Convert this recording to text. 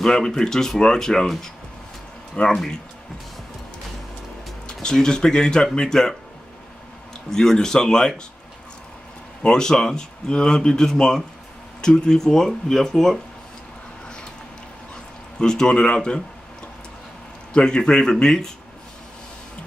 Glad we picked this for our challenge. Our meat. So you just pick any type of meat that you and your son likes, or sons. You don't have to be just one, 2, 3, 4. You have 4. Just throwing it out there. Take your favorite meats.